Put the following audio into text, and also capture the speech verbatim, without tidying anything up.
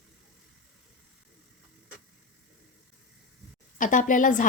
आता आपल्याला झा.